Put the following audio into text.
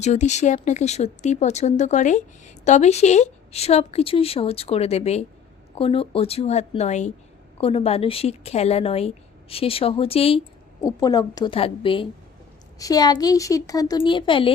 যদি সে আপনাকে সত্যিই পছন্দ করে, তবে সে সব কিছুই সহজ করে দেবে। কোনো অজুহাত নয়, কোনো মানসিক খেলা নয়, সে সহজেই উপলব্ধ থাকবে। সে আগেই সিদ্ধান্ত নিয়ে ফেলে।